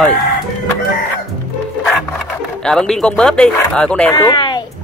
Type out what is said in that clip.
Rồi bạn biên con bóp đi. Rồi con đè xuống.